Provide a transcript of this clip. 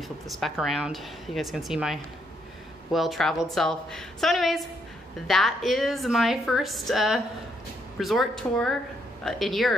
Flip this back around. You guys can see my well-traveled self. So anyways, that is my first resort tour in years.